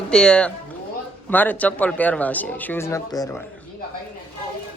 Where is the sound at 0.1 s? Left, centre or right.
Centre.